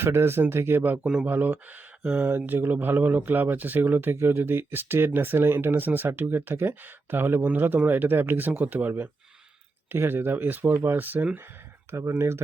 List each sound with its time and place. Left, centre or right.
0.0 s speech: right
1.0 s a man's voice: centre
1.3 s speech: right
11.9 s speech: right